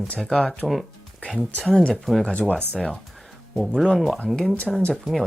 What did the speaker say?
제가 좀 괜찮은 제품을 가지고 왔어요. 물론 안 괜찮은 제품이